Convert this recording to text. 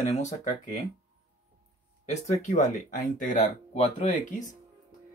Tenemos acá que esto equivale a integrar 4x.